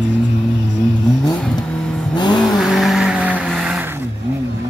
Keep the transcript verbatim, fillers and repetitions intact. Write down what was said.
(no speech)